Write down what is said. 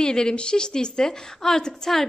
Şiştiyse artık terbiyemizi